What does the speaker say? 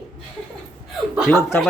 हे बघ.